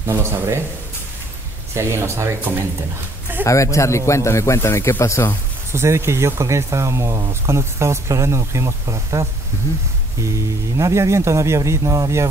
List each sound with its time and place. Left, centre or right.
0.0 s speech: right
1.7 s speech: right
3.4 s speech: left
5.7 s speech: right